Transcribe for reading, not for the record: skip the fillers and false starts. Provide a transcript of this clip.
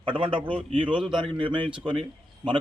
అటువంటప్పుడు ఈ రోజు దానికి నిర్ణయించుకొని మన.